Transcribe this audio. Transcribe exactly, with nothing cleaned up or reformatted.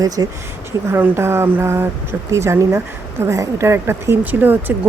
হয়েছে সেই কারণটা আমরা সত্যিই জানি না। তবে হ্যাঁ, এটার একটা থিম ছিল হচ্ছে।